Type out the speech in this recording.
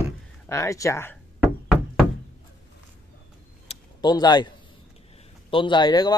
Ái chà. Tôn dày. Tôn dày đấy các bác.